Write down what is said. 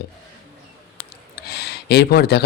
এরপর দেখা।